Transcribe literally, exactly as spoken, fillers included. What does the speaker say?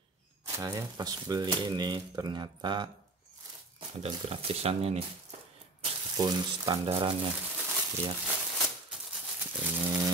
Saya pas beli ini ternyata ada gratisannya nih, meskipun standarannya. Lihat ini.